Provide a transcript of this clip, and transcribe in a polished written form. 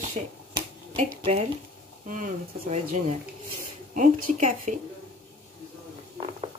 Chez Aiguebelle. Ça va être génial. Mon petit café.